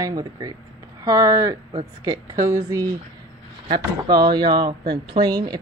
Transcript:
With a grateful heart. Let's get cozy. Happy fall, y'all. Then plain if